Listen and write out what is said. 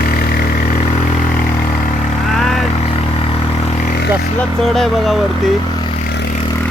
कसला चढ आहे बघा वरती.